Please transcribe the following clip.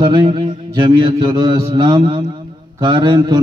جمعیت علماء اسلام کاریم تو۔